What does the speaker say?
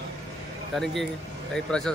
कारण की काही प्रशासन.